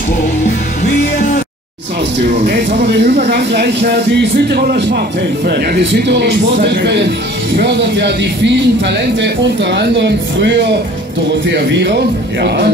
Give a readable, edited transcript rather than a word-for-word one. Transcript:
Wir Jetzt haben wir den Übergang gleich, die Südtiroler Sporthilfe. Ja, die Südtiroler Sporthilfe fördert ja die vielen Talente, unter anderem früher Dorothea Wierer. Ja.